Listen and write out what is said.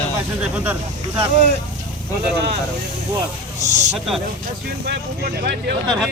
ભાઈ સંજય 15 તુષાર 17 17.